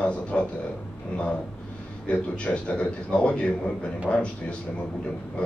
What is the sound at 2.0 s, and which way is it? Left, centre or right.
A man's voice, left.